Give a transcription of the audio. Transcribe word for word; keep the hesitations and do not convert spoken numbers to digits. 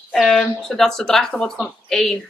Um, zodat ze drachtig wordt van één.